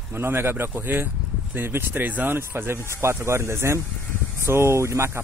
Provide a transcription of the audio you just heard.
Meu nome é Gabriel Corrêa, tenho 23 anos, fazer 24 agora em dezembro. Sou de Macapá.